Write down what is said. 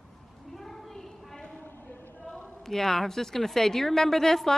Yeah, I was just going to say, do you remember this?